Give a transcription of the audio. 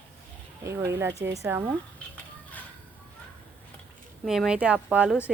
ఇగో ఇలా చేసాము మేమైతే అప్పాలు.